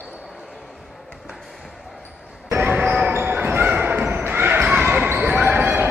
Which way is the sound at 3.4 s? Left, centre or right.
Right.